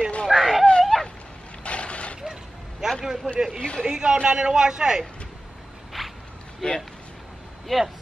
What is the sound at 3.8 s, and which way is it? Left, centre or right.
A man's voice, right.